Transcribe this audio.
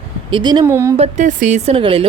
ഇതിനു മുമ്പത്തെ സീസണുകളിലും.